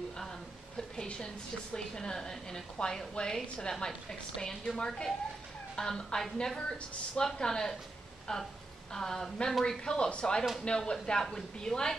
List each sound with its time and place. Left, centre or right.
0.7 s a woman's voice: centre